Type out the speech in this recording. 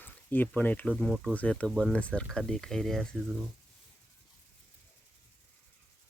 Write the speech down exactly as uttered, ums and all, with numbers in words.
એ પણ એટલું જ મોટું છે. તો બંને સરખા દેખાઈ રહ્યા છે, જુઓ.